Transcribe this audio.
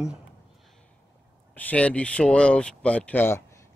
Sandy soils, but